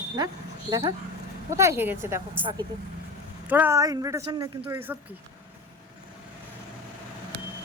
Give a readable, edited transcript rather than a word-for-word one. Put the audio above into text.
না দেখা কোথায় হেগেছে দেখো পাখিতে। তোরা ইনভিটেশন নে, কিন্তু এইসব কি?